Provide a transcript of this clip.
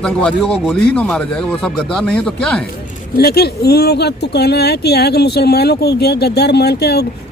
आतंकवादियों को गोली ही न मारा जाएगा, वो सब गद्दार नहीं है तो क्या है? लेकिन उन लोगों का तो कहना है कि यहाँ के मुसलमानों को जो है गद्दार मान के।